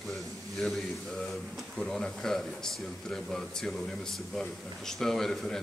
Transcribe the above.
Je li korona karijes, je li treba cijelo vrijeme se baviti, dakle šta je ovaj referent?